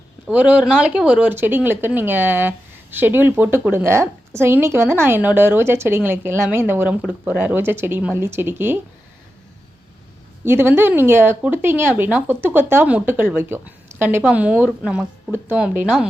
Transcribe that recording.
ஒரு ஒரு நாளைக்கு ஒரு ஒரு செடிங்களுக்கு நீங்கள் ஷெட்யூல் போட்டு கொடுங்க. ஸோ இன்றைக்கி வந்து நான் என்னோடய ரோஜா செடிங்களுக்கு எல்லாமே இந்த உரம் கொடுக்க போகிறேன். ரோஜா செடி, மல்லி செடிக்கு இது வந்து நீங்கள் கொடுத்தீங்க அப்படின்னா கொத்து கொத்தாக மொட்டுக்கள் வைக்கும். கண்டிப்பாக மோர் நம்ம கொடுத்தோம் அப்படின்னா.